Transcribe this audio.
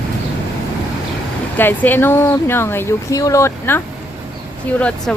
ไก่เซโนพี่น้องเอ้ยอยู่คิวรถเนาะ คิวรถส